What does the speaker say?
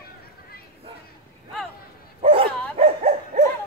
Oh, job.